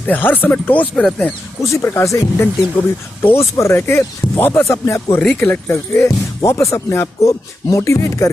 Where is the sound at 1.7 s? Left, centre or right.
Left.